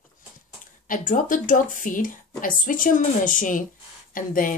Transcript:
I drop the dog feed, I switch on my machine, and then